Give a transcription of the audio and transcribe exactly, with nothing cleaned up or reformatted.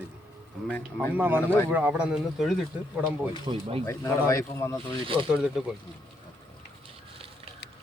അമ്മ അമ്മ വന്ന് ഇവിടെ- അവിടെ നിന്ന് തൊഴുതിട്ട് ഉടൻ പോയി. നിങ്ങളുടെ വൈഫും വന്ന തൊഴിൽ തൊഴുതിട്ട് പോയി.